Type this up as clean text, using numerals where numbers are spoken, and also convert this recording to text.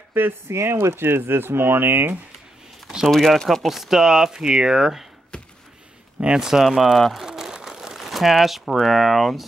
Breakfast sandwiches this morning. So we got a couple stuff here and some hash browns.